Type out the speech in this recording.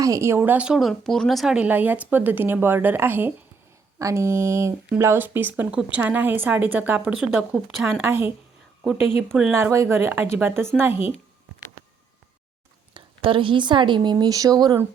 आहे. एवढा सोडून पूर्ण साडीला याच पद्धतीने बॉर्डर आहे आणि ब्लाऊज पीस पण खूप छान आहे. साडीचं कापडसुद्धा खूप छान आहे, कुठेही फुलणार वगैरे अजिबातच नाही. तर ही साडी मी मीशोवरून.